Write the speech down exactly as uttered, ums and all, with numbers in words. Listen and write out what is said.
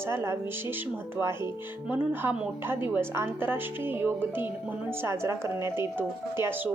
विशेष महत्त्व आहे. म्हणून हा मोठा दिवस आंतरराष्ट्रीय योग दिन म्हणून साजरा करण्यात येतो. त्यासोबत.